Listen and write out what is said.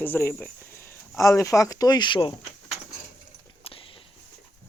З риби. Але факт той, що.